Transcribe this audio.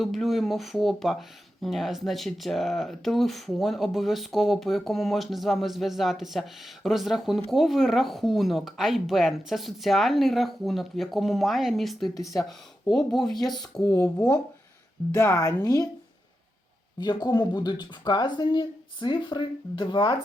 Дублюємо ФОПа, значить, телефон обов'язково, по якому можна з вами зв'язатися, розрахунковий рахунок, IBAN – це соціальний рахунок, в якому має міститися обов'язково дані, в якому будуть вказані цифри 20.